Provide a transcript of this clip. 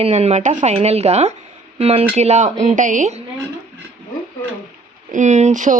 అనమాట ఫైనల్గా మనకి ఇలా ఉంటాయి. సో.